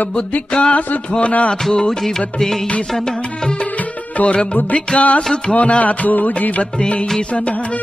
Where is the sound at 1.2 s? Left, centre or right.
Left.